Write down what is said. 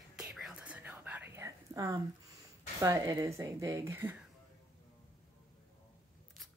Gabriel doesn't know about it yet. But it is a big.